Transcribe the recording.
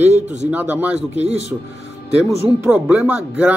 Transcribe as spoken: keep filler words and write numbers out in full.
E nada mais do que isso, temos um problema grave.